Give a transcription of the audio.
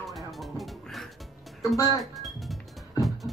Ammo. Come back!